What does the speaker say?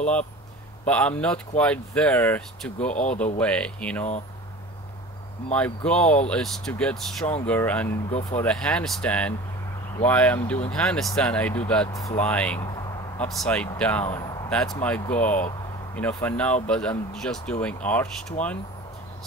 Up, but I'm not quite there to go all the way, you know. My goal is to get stronger and go for the handstand. While I'm doing handstand, I do that flying upside down. That's my goal, you know, for now, but I'm just doing arched one.